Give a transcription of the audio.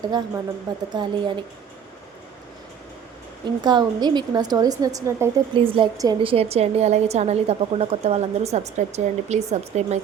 మనం బతకాలి అని. ఇంకా ఉంది. మీకు నా స్టోరీస్ నచ్చినట్టయితే ప్లీజ్ లైక్ చేయండి, షేర్ చేయండి. అలాగే ఛానల్ని తప్పకుండా కొత్త వాళ్ళందరూ సబ్స్క్రైబ్ చేయండి. Please subscribe my.